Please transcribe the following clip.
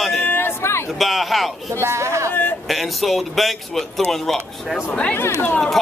Money to buy a house. And so the banks were throwing rocks. The